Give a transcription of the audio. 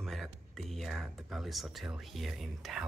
I'm at the Palace Hotel here in